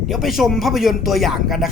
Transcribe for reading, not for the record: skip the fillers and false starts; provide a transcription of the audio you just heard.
เดี๋ยวไปชมภาพยนตร์ตัวอย่างกันนะ